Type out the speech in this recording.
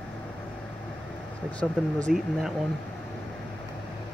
It's like something was eating that one.